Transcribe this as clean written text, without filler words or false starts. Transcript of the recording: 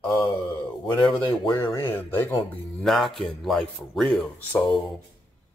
Whenever they wear in, they gonna be knocking like for real. So.